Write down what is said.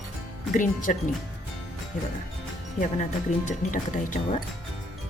Green चटणी. हे बघा, हे आपण आता ग्रीन चटणी टाकत आहे याच्यावर.